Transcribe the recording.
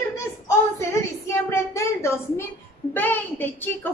Viernes 11 de diciembre del 2020, chicos.